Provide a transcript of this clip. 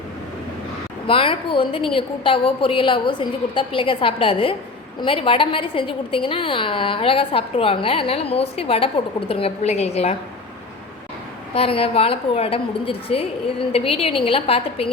வாழைப்பூ வந்து நீங்கள் கூட்டாவோ பொரியலாவோ செஞ்சு கொடுத்தா பிள்ளைங்க சாப்பிடாது. இந்த மாதிரி வடை மாதிரி செஞ்சு கொடுத்தீங்கன்னா அழகாக சாப்பிட்ருவாங்க. அதனால் மோஸ்ட்லி வடை போட்டு கொடுத்துருங்க பிள்ளைங்களுக்கெல்லாம். பாருங்கள், வாழைப்பூ வடை முடிஞ்சிருச்சு. இது இந்த வீடியோ நீங்கள்லாம் பார்த்துருப்பீங்க.